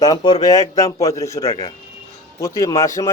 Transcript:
দাম পড়বে একদম 3500 টাকা। প্রতি মাসে।